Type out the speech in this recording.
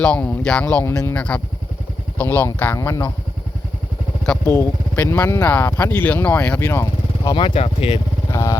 ร่องยางร่องหนึ่งนะครับ ตรงร่องกลางมันเนาะ กระปลูกเป็นมันพันธุ์อีเหลืองหน่อยครับพี่น้องเอามาจากเพจ